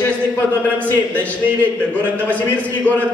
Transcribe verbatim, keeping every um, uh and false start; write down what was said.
Участник под номером семь, «Ночные ведьмы», город Новосибирский, город.